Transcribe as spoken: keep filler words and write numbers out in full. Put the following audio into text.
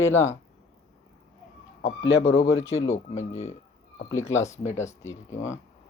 वेळेला आपल्याबरोबरचे लोक, म्हणजे आपले क्लासमेट असतील किंवा.